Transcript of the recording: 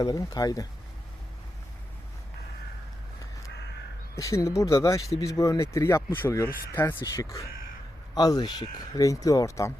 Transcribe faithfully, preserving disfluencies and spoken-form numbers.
Kaydı. E şimdi burada da işte biz bu örnekleri yapmış oluyoruz. Ters ışık, az ışık, renkli ortam.